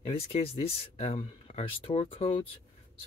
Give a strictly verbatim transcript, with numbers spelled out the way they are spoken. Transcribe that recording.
In this case, these um, are store codes. So